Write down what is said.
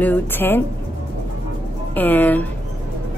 Nude tint, and